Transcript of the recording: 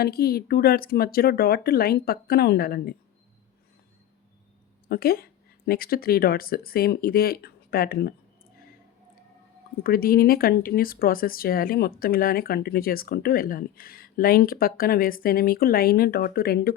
దానికి ఈ 2 డాట్స్కి మధ్యలో డాట్ లైన్ పక్కన ఉండాలండి. Okay, next 3 dots same ఇదే ప్యాటర్న్. ఇప్పుడు దీనినే కంటిన్యూస్ ప్రాసెస్ చేయాలి. మొత్తం ఇలానే కంటిన్యూ చేసుకుంటూ వెళ్ళాలి. లైన్కి పక్కన వేస్తేనే మీకు లైన్ డాట్ రెండు.